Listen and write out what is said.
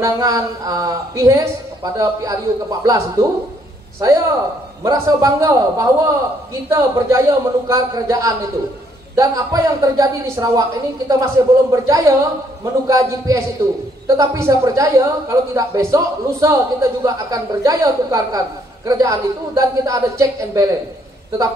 Kemenangan PH pada PRU ke-14 itu, saya merasa bangga bahawa kita berjaya menukar kerajaan itu. Dan apa yang terjadi di Sarawak ini, kita masih belum berjaya menukar GPS itu. Tetapi saya percaya kalau tidak besok, lusa kita juga akan berjaya tukarkan kerajaan itu dan kita ada check and balance. Tetapi